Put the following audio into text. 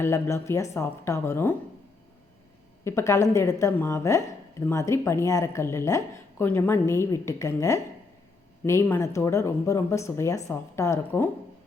நல்லா ப்ளஃபியாக சாஃப்டாக வரும். இப்போ கலந்து எடுத்த மாவை இது மாதிரி பணியார கல்லில் கொஞ்சமாக நெய் விட்டுக்கங்க. நெய் மணத்தோடு ரொம்ப ரொம்ப சுவையாக சாஃப்டாக இருக்கும்.